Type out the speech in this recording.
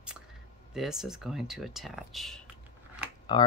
This is going to attach. All